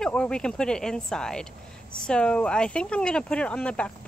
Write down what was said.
Or we can put it inside. So I think I'm going to put it on the back.